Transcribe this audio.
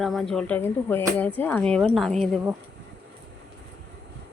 আমার ঝোলটা কিন্তু হয়ে গেছে, আমি এবার নামিয়ে দেবো।